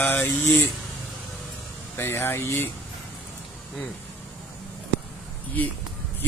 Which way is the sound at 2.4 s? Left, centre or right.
Left.